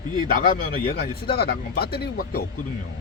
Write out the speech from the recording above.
이게 나가면은 얘가 이제 쓰다가 나가면 배터리밖에 없거든요.